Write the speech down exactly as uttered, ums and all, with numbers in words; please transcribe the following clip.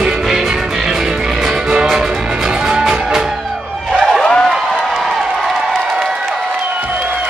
Everything is alright.